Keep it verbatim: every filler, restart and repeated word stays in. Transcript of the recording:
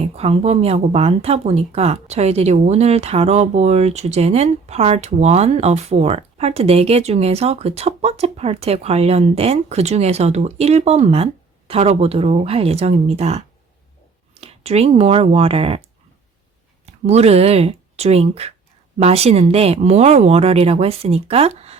광범위하고 많다 보니까 저희들이 오늘 다뤄볼 주제는 Part one of four. 파트 네 개 중에서 그 첫 번째 파트에 관련된 그 중에서도 일 번만 다뤄보도록 할 예정입니다. Drink more water. 물을 drink, 마시는데 more water이라고 했으니까.